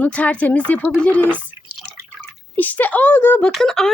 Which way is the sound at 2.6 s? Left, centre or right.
Left.